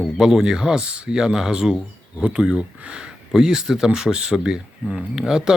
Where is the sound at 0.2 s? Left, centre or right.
Centre.